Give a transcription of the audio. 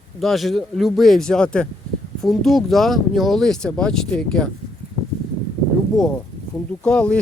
Навіть любий взяти фундук, да, у нього листя, бачите, яке? Любого фундука листя.